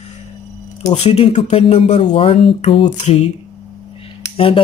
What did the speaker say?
Proceeding to pin number 1, 2, 3, and